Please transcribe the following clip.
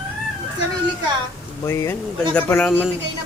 Magsarili ka. Boy, yan. Ganda pa naman. Bibigay na.